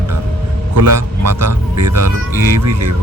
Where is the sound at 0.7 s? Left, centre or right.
Right.